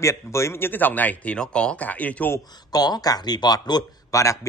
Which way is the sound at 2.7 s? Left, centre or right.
Left.